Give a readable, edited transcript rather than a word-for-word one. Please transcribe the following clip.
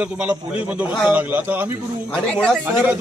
तुम्हाला पोलीस बंदोबस्त लागला तर आम्ही करू. आणि मुळात आणि काय?